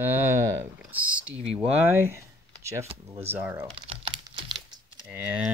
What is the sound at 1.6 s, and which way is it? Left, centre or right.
Speech, centre.